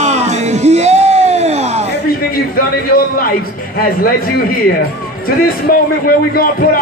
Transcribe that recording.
Yeah! Everything you've done in your life has led you here to this moment where we're gonna put